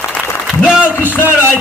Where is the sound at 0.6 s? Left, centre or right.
Right.